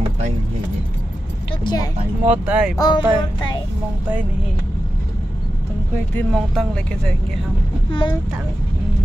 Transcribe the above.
मोताई है ये। तो क्या है? मोताई। ओ, मोताई। मोंगताई नहीं, तुमको एक दिन मोंगतांग लेके जाएंगे हम। मोंगतांग।